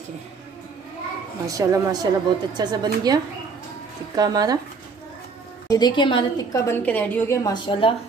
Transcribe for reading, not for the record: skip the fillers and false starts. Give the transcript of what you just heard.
माशाल्लाह माशाल्लाह बहुत अच्छा सा बन गया टिक्का हमारा। ये देखिए हमारा टिक्का बन के रेडी हो गया माशाल्लाह।